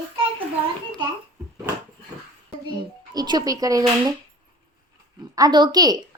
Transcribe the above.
ఇది చూపి ఇక్కడ ఇది ఉంది. అది ఓకే.